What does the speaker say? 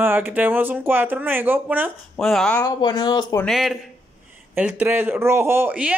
Aquí tenemos un 4 negro. Bueno, abajo podemos poner el 3 rojo y